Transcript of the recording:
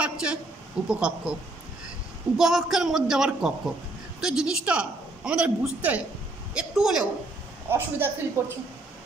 থাকছে উপকক্ষ, উপকক্ষের মধ্যে আবার কক্ষ। তো জিনিসটা আমাদের বুঝতে একটু হলেও অসুবিধা ফিল করছে।